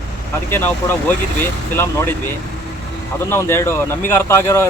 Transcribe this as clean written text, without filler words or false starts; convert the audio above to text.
ಅದಕ್ಕೆ ನಾವು ಕೂಡ ಹೋಗಿದ್ವಿ, ಫಿಲಮ್ ನೋಡಿದ್ವಿ. ಅದನ್ನು ಒಂದೆರಡು ನಮಗೆ ಅರ್ಥ ಆಗಿರೋ.